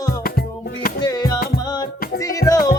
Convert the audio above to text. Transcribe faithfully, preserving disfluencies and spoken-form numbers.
তুমি যে আমার চির।